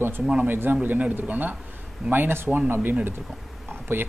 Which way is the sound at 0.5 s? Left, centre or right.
Right.